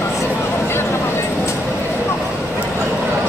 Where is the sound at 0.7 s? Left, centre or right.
Left.